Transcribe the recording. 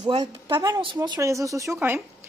On voit pas mal en ce moment sur les réseaux sociaux quand même.